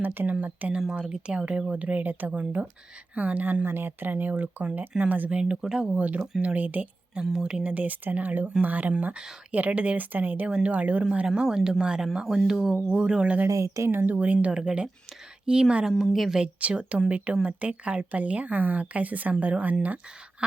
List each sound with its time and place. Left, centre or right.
0.0 s speech: right
0.8 s speech: centre; by 3.6 s right
3.6 s speech: right
5.3 s speech: right
6.0 s a woman's voice: right
13.6 s speech: right
13.9 s speech: right
14.4 s speech: centre
16.6 s speech: right